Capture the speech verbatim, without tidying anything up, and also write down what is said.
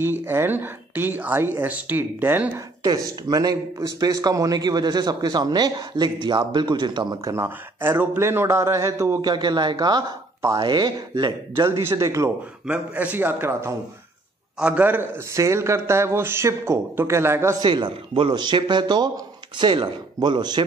N T I S T, dentist. मैंने space कम होने की वजह से सबके सामने लिख दिया, आप बिल्कुल चिंता मत करना। एरोप्लेन उड़ा रहा है तो वो क्या कहलाएगा? पायलट। जल्दी से देख लो, मैं ऐसे याद कराता हूं। अगर सेल करता है वो शिप को तो कहलाएगा सेलर। बोलो शिप है तो सेलर, बोलो शिप।